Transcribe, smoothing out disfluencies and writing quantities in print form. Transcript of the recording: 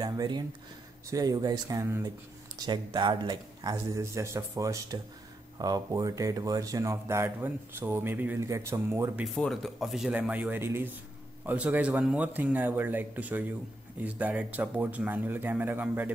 RAM variant. So yeah, you guys can like check that, like as this is just a first ported version of that one, so maybe we'll get some more before the official MIUI release. Also guys, one more thing I would like to show you is that it supports manual camera compatibility.